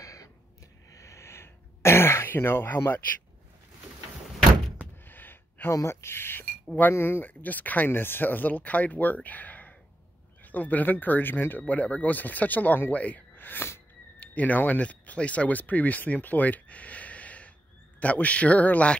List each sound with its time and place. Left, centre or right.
0.9 s throat clearing: left
2.2 s speech: left
5.0 s a sound: left
5.7 s speech: left
7.2 s speech: left
7.9 s speech: left